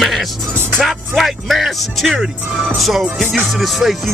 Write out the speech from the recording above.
Top flight mass security. So get used to this face.